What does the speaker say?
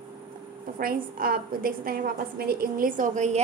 तो फ्रेंड्स आप देख सकते हैं वापस मेरी इंग्लिश हो गई है।